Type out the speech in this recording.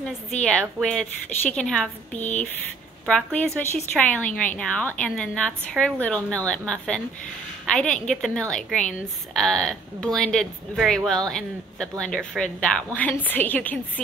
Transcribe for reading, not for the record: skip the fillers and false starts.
Miss Zia with, she can have beef, broccoli is what she's trialing right now, and then that's her little millet muffin. I didn't get the millet grains blended very well in the blender for that one, so you can see.